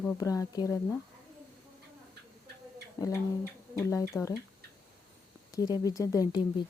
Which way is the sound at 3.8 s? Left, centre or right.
Centre.